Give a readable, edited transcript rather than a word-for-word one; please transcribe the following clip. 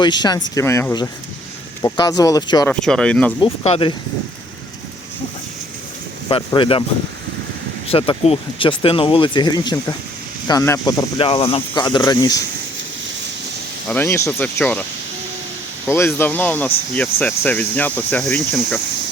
Іщанський, ми його вже показували вчора. Вчора він у нас був в кадрі. Тепер пройдемо ще таку частину вулиці Грінченка, яка не потрапляла нам в кадр раніше. А раніше це вчора. Колись давно у нас є все відзнято, вся Грінченка.